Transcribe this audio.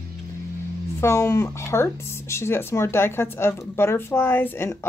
Foam hearts. She's got some more die cuts of butterflies and